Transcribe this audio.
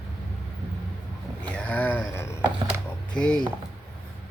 Yan. Okay.